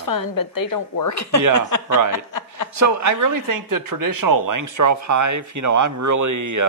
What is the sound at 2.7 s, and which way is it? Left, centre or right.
Speech, right.